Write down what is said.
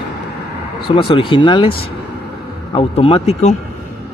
Son las originales, automático.